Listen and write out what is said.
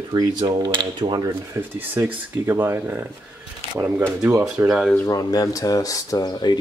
It reads all 256 gigabyte, and what I'm gonna do after that is run memtest